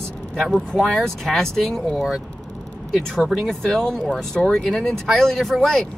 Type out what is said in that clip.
That requires casting or interpreting a film or a story in an entirely different way.